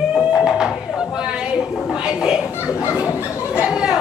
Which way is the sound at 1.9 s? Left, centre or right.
Centre.